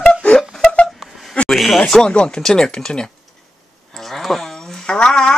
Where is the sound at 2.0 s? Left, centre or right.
Centre.